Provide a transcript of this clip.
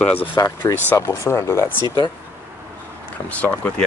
It has a factory subwoofer under that seat there. Comes stock with the